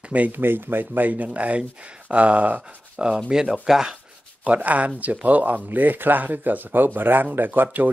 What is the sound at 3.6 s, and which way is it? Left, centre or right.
Speech, centre.